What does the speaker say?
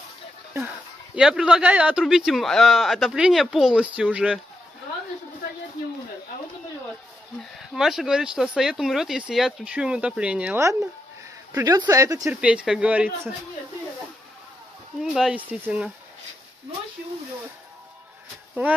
Я предлагаю отрубить им отопление полностью уже. Главное, чтобы Саед не умер, а он умрет. Маша говорит, что Саед умрет, если я отключу им отопление. Ладно? Придется это терпеть, как говорится. Ну да, действительно. Ночью умрет. Ладно.